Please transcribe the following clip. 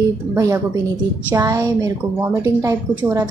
भैया को पीनी थी चाय, मेरे को वॉमिटिंग टाइप कुछ हो रहा था।